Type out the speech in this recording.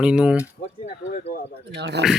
પાણીનું.